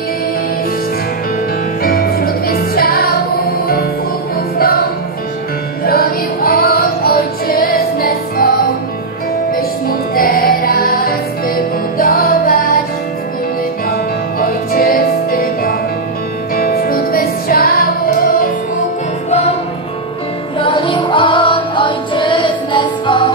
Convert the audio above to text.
Wśród wystrzałów, huków bomb bronił on ojczyznę swą, byś mógł teraz wybudować wspólny dom, ojczysty dom. Wśród wystrzałów, huków bomb bronił on ojczyznę swą.